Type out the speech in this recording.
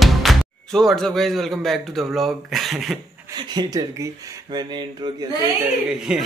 So what's up guys, welcome back to the vlog. ये डर गई, मैंने इंट्रो किया था, ये डर गई।